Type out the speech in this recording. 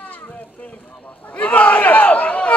Rigore!